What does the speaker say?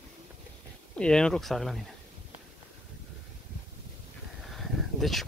E în rucsac la mine. Deci